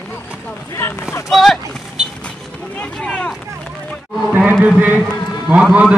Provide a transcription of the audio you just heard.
तहे दिल से बहुत बहुत।